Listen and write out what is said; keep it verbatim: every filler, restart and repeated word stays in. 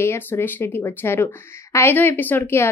AR Suresh Reddy వచ్చారు. ఐదో ఎపిసోడ్కి.